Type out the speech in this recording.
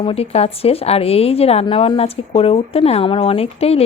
মোটামুটি কাজ শেষ। আর এই যে রান্নাবান্না আজকে করে উঠতে না আমার অনেকটাই।